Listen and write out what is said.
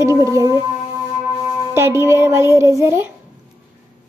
बढ़िया ये teddy bear वाली इरेजर है।